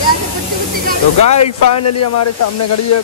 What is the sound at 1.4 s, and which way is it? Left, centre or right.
Speech, left.